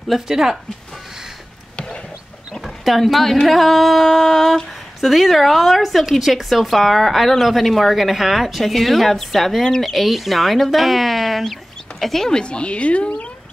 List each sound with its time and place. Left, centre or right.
0.1 s speech: centre
2.6 s speech: centre; by 13.3 s left